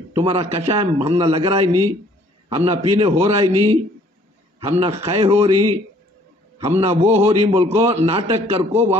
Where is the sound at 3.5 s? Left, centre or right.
Right.